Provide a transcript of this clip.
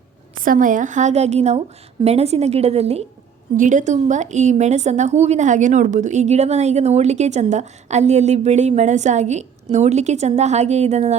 ಸಮಯ. ಹಾಗಾಗಿ ನಾವು ಮೆಣಸಿನ ಗಿಡದಲ್ಲಿ ಗಿಡ ತುಂಬ ಈ ಮೆಣಸನ್ನು ಹೂವಿನ ಹಾಗೆ ನೋಡ್ಬೋದು. ಈ ಗಿಡವನ್ನು ಈಗ ನೋಡಲಿಕ್ಕೆ ಚಂದ, ಅಲ್ಲಿ ಅಲ್ಲಿ ಬಿಳಿ ಮೆಣಸಾಗಿ ನೋಡಲಿಕ್ಕೆ ಚಂದ. ಹಾಗೆ ಇದನ್ನು.